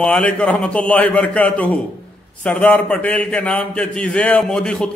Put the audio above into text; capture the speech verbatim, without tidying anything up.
वालेकुम रहमतुल्लाहि वबरकातुहू। सरदार पटेल के नाम के चीजें मोदी खुद।